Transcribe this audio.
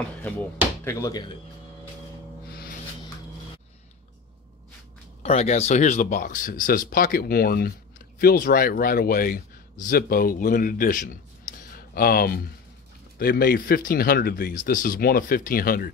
And we'll take a look at it. All right, guys, so here's the box. It says pocket worn, feels right right away, Zippo limited edition. They made 1,500 of these. This is one of 1,500.